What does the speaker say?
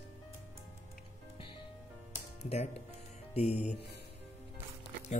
That the